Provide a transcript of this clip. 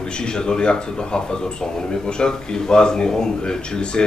6107 ҳазор сомонӣ мебошад, ки вазни он 43.